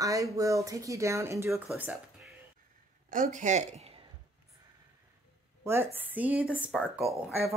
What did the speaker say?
I will take you down and do a close-up. Okay, let's see the sparkle. I have